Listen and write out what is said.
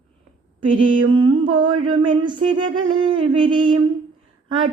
പിരിയുമ്പോഴുമെൻ സിരകളിൽ വിരിയും. ആ.